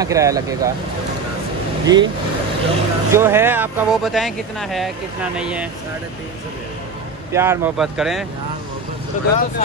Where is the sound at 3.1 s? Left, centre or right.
Centre.